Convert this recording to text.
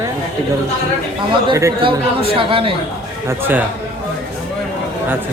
আমাদের কোথাও কোনো শাখা নেই। আচ্ছা আচ্ছা।